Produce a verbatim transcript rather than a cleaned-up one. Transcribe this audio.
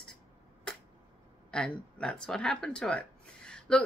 And that's what happened to it. Look,